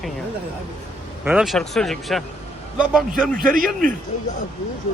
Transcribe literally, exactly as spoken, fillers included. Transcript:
Ya. Mehmet abi şarkı söyleyecekmiş ha. La bak sen müşteri gelmiyor.